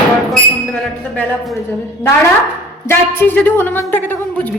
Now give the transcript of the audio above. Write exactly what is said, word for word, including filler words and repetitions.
কর কর, সন্ধ্যেবেলাটা তো বেলা পড়ে যাবে। দাঁড়া, যাচ্ছিস যদি হনুমান থাকে তখন বুঝবি।